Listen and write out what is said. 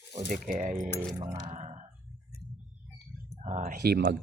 O di kaya ay mga himag.